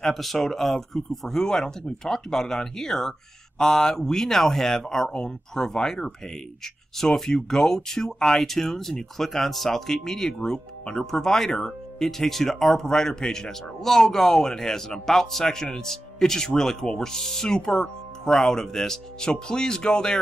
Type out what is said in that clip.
Episode of Cuckoo for Who. I don't think we've talked about it on here. We now have our own provider page. So if you go to iTunes and you click on Southgate Media Group under provider, it takes you to our provider page. It has our logo and it has an about section, and it's just really cool. We're super proud of this. So please go there.